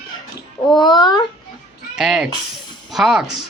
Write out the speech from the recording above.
O X, fox.